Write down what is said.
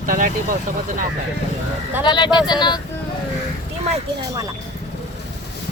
तलाठी भाऊसाहेबाचं नाव काय? तलाट्याचं नाव ती माहिती नाही मला.